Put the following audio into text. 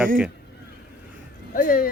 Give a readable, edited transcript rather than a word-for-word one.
할게. 아, 예.